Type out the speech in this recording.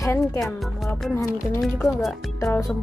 Handcam, walaupun handcamnya juga nggak terlalu sempurna.